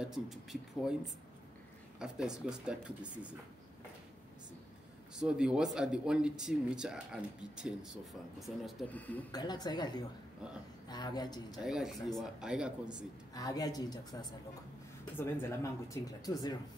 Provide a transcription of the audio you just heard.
Starting to pick points after a slow start to the season. See. So the hosts are the only team which are unbeaten so far. Nkosana, I'll start with you. Galaxy ayikadliwa. Uh-uh. Ah, kuyatshintsha. Ayikadliwa, ayikaconcede. Ah, kuyatshintsha kusasa lokho. Kuzobenzela amango Tinkler 2-0.